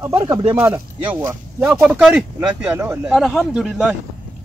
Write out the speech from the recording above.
Barka dai malam. Yawwa. Ya kwabkari. Lafiya la wallahi. Alhamdulillah.